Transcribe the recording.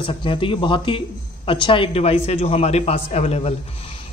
सकते हैं। तो ये बहुत ही अच्छा एक डिवाइस है जो हमारे पास अवेलेबल है।